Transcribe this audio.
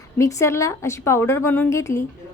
मिक्सरला अशी पावडर बनवून घेतली.